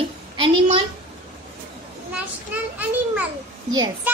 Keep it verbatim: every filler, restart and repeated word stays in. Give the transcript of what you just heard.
Animal. National animal. Yes.